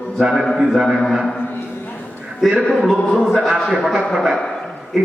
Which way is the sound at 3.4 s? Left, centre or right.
Centre.